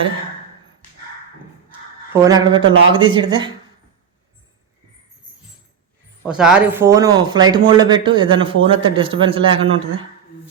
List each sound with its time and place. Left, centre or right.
2.1 s speech: centre
2.6 s a man's voice: right
2.9 s speech: centre
6.2 s speech: centre